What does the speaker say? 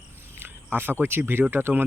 আশা করছি ভিডিওটা তোমাদের।